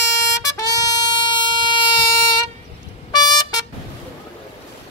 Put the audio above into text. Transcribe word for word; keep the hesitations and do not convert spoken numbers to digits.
(no speech)